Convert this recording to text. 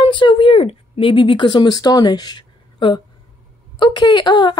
So weird. Maybe because I'm astonished. Okay,